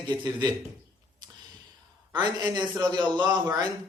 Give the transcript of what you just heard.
Getirdi. An Enes radıyallahu anh.